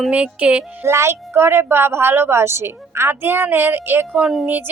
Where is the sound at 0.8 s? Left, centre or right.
Right.